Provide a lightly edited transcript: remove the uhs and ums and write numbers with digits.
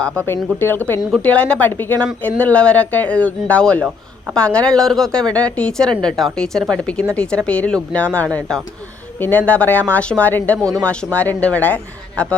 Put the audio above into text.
അപ്പോൾ പെൺകുട്ടികൾക്ക് പെൺകുട്ടികളെ തന്നെ പഠിപ്പിക്കണം എന്നുള്ളവരൊക്കെ ഉണ്ടാവുമല്ലോ. അപ്പോൾ അങ്ങനെയുള്ളവർക്കൊക്കെ ഇവിടെ ടീച്ചറുണ്ട് കേട്ടോ. ടീച്ചർ പഠിപ്പിക്കുന്ന ടീച്ചറെ പേര് ലുബ്ന എന്നാണ് കേട്ടോ. പിന്നെ എന്താ പറയുക, മാഷുമാരുണ്ട്, 3 മാഷുമാരുണ്ട് ഇവിടെ. അപ്പോൾ